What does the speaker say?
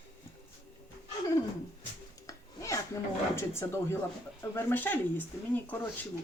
Ніяк не можу навчитися довгі вермишелі їсти, мені коротші.